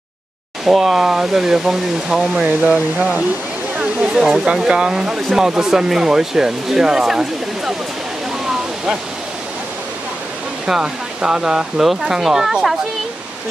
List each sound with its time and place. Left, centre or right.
0.7 s speech: centre
3.7 s a sound: centre
4.5 s speech: centre
10.7 s speech: centre